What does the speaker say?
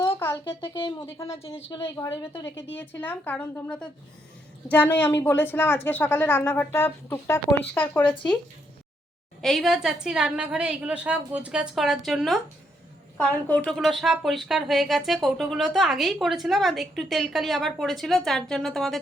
কালকের থেকে এই মুদিখানার জিনিসগুলো এই ঘরের ভেতর রেখে দিয়েছিলাম, কারণ তোমরা তো জানোই আমি বলেছিলাম আজকে সকালে রান্নাঘরটা টুকটাক পরিষ্কার করেছি। এইবার যাচ্ছি রান্নাঘরে এইগুলো সব গোছগাছ করার জন্য, কারণ কৌটোগুলো সব পরিষ্কার হয়ে গেছে। কৌটোগুলো তো আগেই করেছিলাম, আর একটু তেলকালি আবার পড়েছিল, যার জন্য তোমাদের।